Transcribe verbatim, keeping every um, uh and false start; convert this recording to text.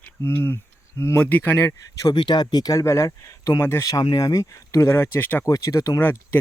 মধ্যিখানের ছবিটা বিকালবেলার তোমাদের সামনে আমি তুলে ধরার চেষ্টা করছি। তো তোমরা।